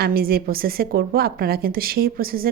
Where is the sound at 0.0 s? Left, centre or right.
Right.